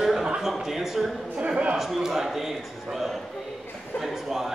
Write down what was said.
I'm a punk dancer, which means I dance as well. Hence why.